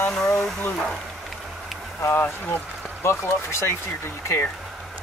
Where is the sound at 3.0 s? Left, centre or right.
Left.